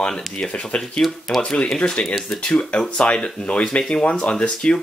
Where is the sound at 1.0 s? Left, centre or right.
Centre.